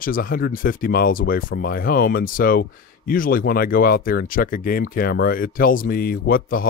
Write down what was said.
Is 150 miles away from my home, and so usually when I go out there and check a game camera, it tells me what the